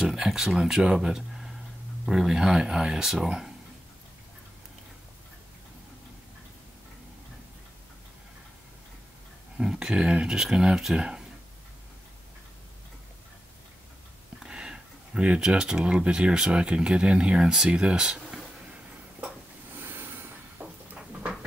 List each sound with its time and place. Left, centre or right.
0.0 s speech: centre
9.6 s speech: centre
14.4 s speech: centre
18.3 s a sound: centre
19.8 s train: right
20.6 s a sound: right